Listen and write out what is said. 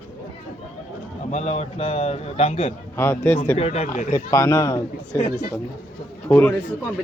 आम्हाला वाटलं डांगर. हा, तेच ते. सोनकेळ डांगर. ते पानं तेच दिसतात ना. फुल.